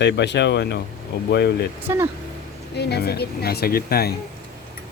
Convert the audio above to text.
Patay ba siya o ano? O buhay ulit? Saan na? Ayun, nasa gitna. Nasa gitna eh.